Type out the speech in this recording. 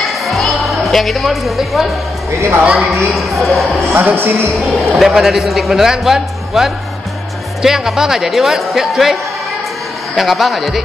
Yang itu mau disuntik, Wan? Ini mau ini masuk sini. Daripada disuntik beneran, Wan. Wan. Cuy, yang kapal nggak jadi, Wan. Cuy. Yang kapal nggak jadi.